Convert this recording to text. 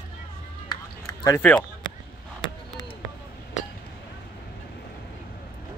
How do you feel?